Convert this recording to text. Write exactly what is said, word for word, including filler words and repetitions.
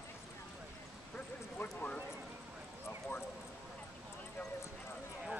Kristen Woodworth of Warrenton.